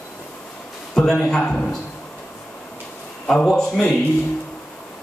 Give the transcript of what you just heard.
But then it happened. I watched me.